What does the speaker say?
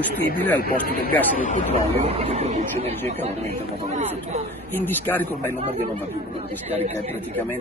Combustibile al posto del gas e del petrolio che produce energia e calore all'interno del valorizzatore. In discarica ormai in Lombardia non va più, la discarica è praticamente